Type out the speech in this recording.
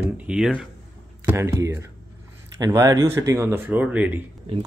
Here and here. And why are you sitting on the floor, lady?